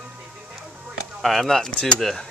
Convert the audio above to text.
Alright, I'm not into the